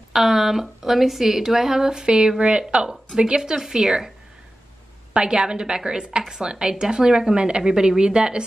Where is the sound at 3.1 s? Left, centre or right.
Centre.